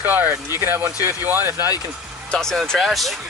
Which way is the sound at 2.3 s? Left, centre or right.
Centre.